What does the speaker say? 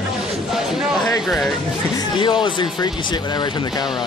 No. Hey, Greg. You always do freaky shit whenever I turn the camera on.